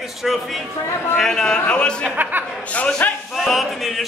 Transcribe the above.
This trophy, and I wasn't involved in the initial.